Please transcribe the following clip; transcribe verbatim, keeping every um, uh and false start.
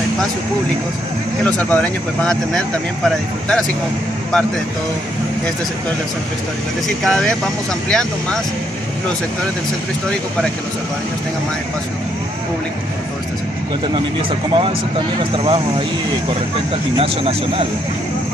Espacios públicos que los salvadoreños pues van a tener también para disfrutar, así como parte de todo este sector del centro histórico. Es decir, cada vez vamos ampliando más los sectores del centro histórico para que los salvadoreños tengan más espacio público por todo este sector. Cuéntenos, ministro, ¿cómo avanzan también los trabajos ahí con respecto al Gimnasio Nacional?